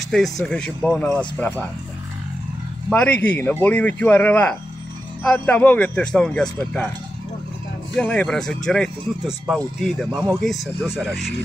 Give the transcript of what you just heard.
Stessa fece buona la sprafanta. Marichina voleva più arrivare, a da mo che te sto aspettare. Zia Lepra si giretta tutta sbautita, ma mo che essa dove sarà uscita?